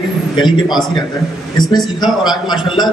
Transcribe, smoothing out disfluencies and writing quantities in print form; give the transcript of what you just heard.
गली के पास ही रहता है, इसने सीखा और आज माशाल्लाह।